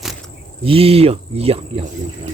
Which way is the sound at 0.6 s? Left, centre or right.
Right.